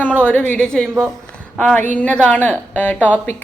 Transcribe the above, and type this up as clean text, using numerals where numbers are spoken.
നമ്മൾ ഓരോ വീഡിയോ ചെയ്യുമ്പോൾ ഇന്നതാണ് ടോപ്പിക്.